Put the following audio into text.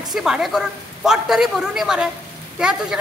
Taxi भाडें करून पोट तरी भरूनी मरे. ते तुजे.